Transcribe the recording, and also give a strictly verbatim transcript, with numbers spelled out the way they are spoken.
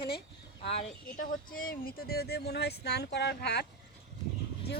এখানে। আর এটা হচ্ছে মৃতদেহদের মনে হয় স্নান করার ঘাট।